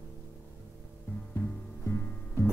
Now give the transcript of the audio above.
(no speech)